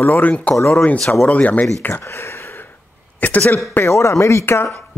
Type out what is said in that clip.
Incoloro, insaboro de América. Este es el peor América.